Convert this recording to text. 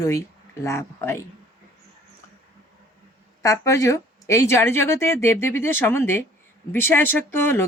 লাভ হয়। তাৎপর্য, এই জড়জগতে দেবদেবীদের সম্বন্ধে বিষয়াসক্ত।